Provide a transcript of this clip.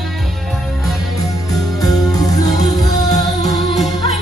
Dù rằng.